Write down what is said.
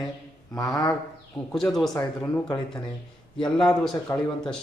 ಮಹಾ ಕುಜ ದೋಷ ಇದ್ರೂ ಕಳೀತಾನೆ. ಎಲ್ಲ ದೋಷ ಕಳೆಯುವಂಥ.